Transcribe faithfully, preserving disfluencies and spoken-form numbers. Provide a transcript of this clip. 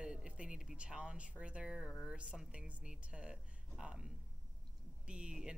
If they need to be challenged further or some things need to um, be in.